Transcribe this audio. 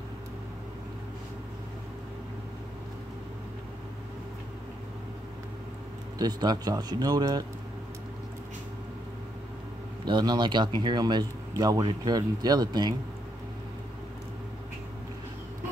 Just thought y'all should know that. There's not like y'all can hear them as y'all would have heard the other thing.